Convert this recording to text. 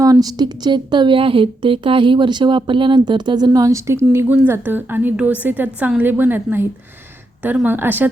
नॉनस्टिकचे तवे आहेत ते काही वर्ष वापरल्यानंतर त्याचं नॉनस्टिक निघून जातं आणि डोसे त्यात चांगले बनत नाहीत. तर मग अशा.